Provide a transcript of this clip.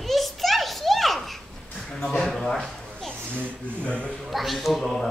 It's still here. I don't know about the relaxed part. Yes.